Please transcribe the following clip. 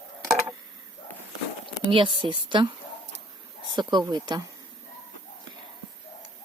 М'ясиста, соковита.